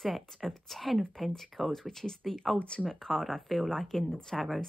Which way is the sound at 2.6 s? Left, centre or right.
Left.